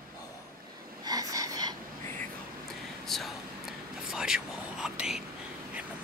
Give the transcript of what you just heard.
There you go. So, the Fudge Wall update and.